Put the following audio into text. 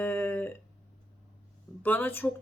Bana çok